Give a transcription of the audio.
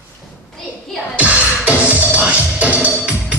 Nee, hier.